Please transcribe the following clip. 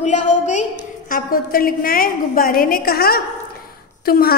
हो गई। आपको उत्तर लिखना है। गुब्बारे ने कहा,